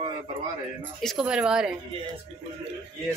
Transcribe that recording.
भरवा रहे हैं ना, इसको भरवा रहे हैं। ये।